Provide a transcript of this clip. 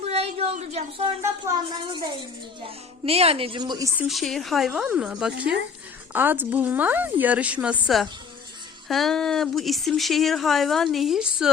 Burayı dolduracağım. Sonra da puanlarımı belirleyeceğim. Ne anneciğim bu isim şehir hayvan mı? Bakayım. Ad bulma yarışması. Ha, bu isim şehir hayvan nehir su.